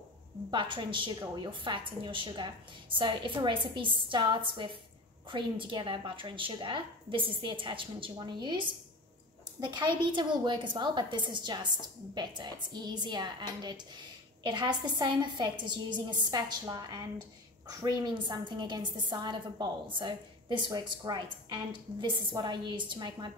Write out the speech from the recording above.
butter and sugar, or your fat and your sugar. So if a recipe starts with cream together butter and sugar, this is the attachment you want to use. The K-beater will work as well, but this is just better. It's easier, and it has the same effect as using a spatula and creaming something against the side of a bowl. So this works great, and this is what I use to make my